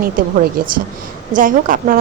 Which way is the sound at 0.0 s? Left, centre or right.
Right.